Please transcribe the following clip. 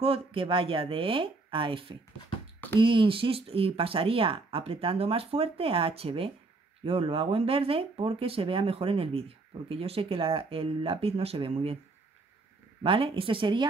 que vaya de E a F. Y insisto, y pasaría apretando más fuerte a HB. Yo lo hago en verde porque se vea mejor en el vídeo, porque yo sé que el lápiz no se ve muy bien. ¿Vale? Este sería